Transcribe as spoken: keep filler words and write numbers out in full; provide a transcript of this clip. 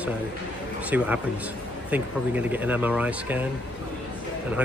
So see what happens. I think I'm probably gonna get an M R I scan and